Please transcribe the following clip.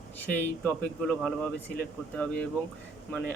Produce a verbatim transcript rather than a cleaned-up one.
সেই টপিকগুলো ভালোভাবে সিলেক্ট করতে হবে এবং মানে।